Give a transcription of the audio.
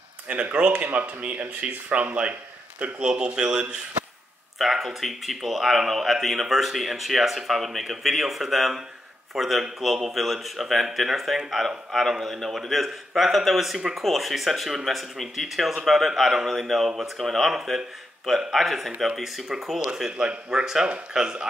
And a girl came up to me, and she's from like the Global Village faculty people, I don't know, at the university, and she asked if I would make a video for them for the Global Village event dinner thing. I don't really know what it is, but I thought that was super cool. She said she would message me details about it. I don't really know what's going on with it, but I just think that'd be super cool if it like works out, because